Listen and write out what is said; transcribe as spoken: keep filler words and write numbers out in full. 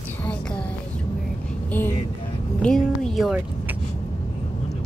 Hi guys, we're in New York.